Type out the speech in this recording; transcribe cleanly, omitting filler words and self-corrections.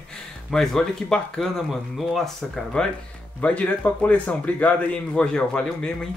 Mas olha que bacana, mano. Nossa, cara, vai direto pra coleção. Obrigado aí, M. Vogel. Valeu mesmo, hein?